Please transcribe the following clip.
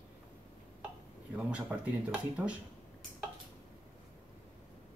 Y lo vamos a partir en trocitos.